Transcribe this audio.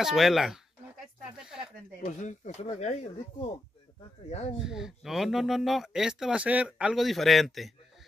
Cazuela. Nunca es tarde para aprender. Pues sí, cazuela que hay, el disco está hasta allá. No, no, no, no. Este va a ser algo diferente.